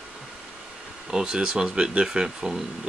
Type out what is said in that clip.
Obviously this one's a bit different from the